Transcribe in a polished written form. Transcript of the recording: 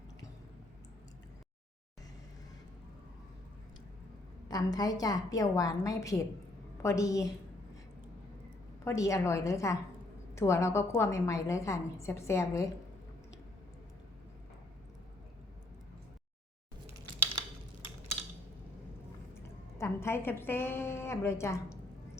ตำไทยจ้ะเปรี้ยวหวานไม่เผ็ด พอดี พอดีอร่อยเลยค่ะ ถั่วเราก็คั่วใหม่ๆเลยค่ะนี่แซ่บๆเลย ตำไทยแซ่บๆเลยจ้ะ